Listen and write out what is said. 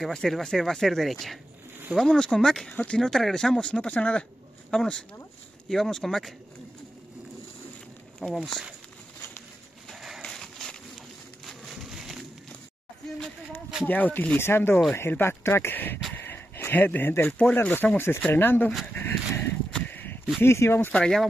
Que va a ser derecha. Pues vámonos con Mac, si no te regresamos, no pasa nada. Vámonos. Y vámonos con Mac. Vamos, vamos. Ya utilizando el backtrack del Polar, lo estamos estrenando. Y sí, vamos para allá.